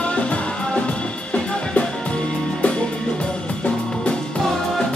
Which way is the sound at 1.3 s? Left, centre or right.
Left.